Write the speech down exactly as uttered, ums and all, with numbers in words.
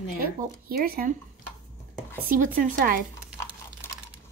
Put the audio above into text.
Okay, well, here's him. Let's see what's inside.